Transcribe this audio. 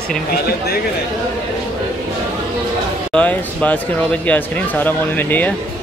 Ice cream की। देख रहे हैं। गाइस, बास्किन रॉबिन्स की आइसक्रीम सारा मॉल में मिली है।